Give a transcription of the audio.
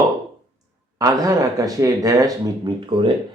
আধার আকাশে ড্যাশ মিটমিট করে।